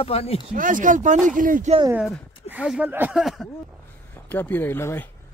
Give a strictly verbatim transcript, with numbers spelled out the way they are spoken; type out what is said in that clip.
पानी आजकल पानी के लिए क्या है यार आजकल। क्या पी रहे हो भाई?